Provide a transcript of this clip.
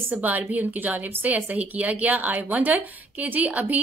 इस बार भी उनकी जानिब से ऐसा ही किया गया। I wonder कि जी अभी।